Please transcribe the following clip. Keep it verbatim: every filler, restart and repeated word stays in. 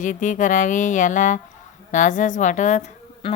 फजिती करावी याला लाजच वाटत.